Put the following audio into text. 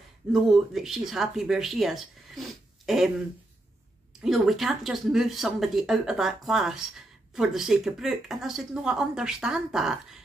know that she's happy where she is. You know, we can't just move somebody out of that class for the sake of Brooke. And I said, no, I understand that.